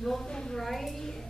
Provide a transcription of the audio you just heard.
Vocal variety.